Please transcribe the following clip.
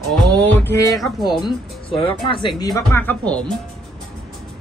โอเคครับผม สวยมากๆเสียงดีมากๆครับผม